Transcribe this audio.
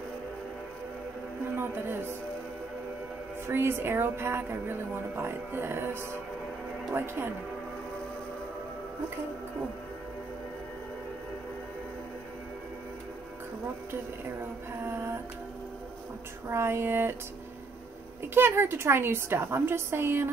I don't know what that is. Freeze Arrow Pack. I really want to buy this. Oh, I can. Okay, cool. Corruptive Arrow Pack. I'll try it. It can't hurt to try new stuff. I'm just saying.